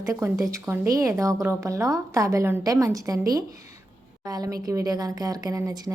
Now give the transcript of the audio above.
అయితే కొని తెచ్చుకోండి. ఏదో ఒక రూపంలో తాబేలు ఉంటే మంచిదండి. ఒకవేళ మీకు ఈ వీడియో కనుక ఎవరికైనా నచ్చిన.